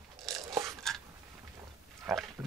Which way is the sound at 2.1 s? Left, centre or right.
Centre.